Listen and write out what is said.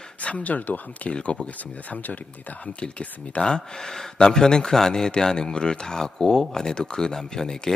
3절도 함께 읽어보겠습니다. 3절입니다. 함께 읽겠습니다. 남편은 그 아내에 대한 의무를 다하고 아내도 그 남편에게.